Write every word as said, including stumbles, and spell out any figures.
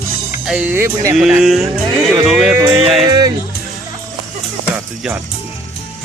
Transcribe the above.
เอ้ยมึงแน่คนน่ะ เอ้ยมาดูแม่ตัวใหญ่ ยอดสุดยอด